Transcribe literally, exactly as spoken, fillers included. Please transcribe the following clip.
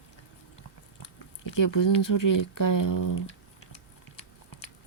이게 무슨 소리일까요?